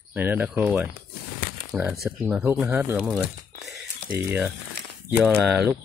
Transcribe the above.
Này nó đã khô rồi, là xịt thuốc nó hết rồi mọi người. Thì do là lúc.